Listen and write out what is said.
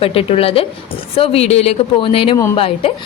പെട്ടിട്ടുള്ളത്. So വീഡിയോയിലേക്ക് പോകുന്നതിന് മുമ്പായിട്ട്